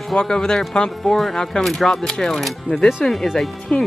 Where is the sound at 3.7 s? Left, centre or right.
Left.